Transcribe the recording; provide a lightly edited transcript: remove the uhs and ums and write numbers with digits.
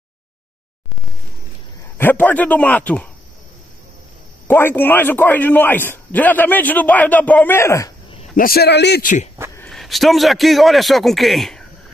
Repórter do Mato. Corre com nós ou corre de nós? Diretamente do bairro da Palmeira, na Seralite. Estamos aqui, olha só com quem.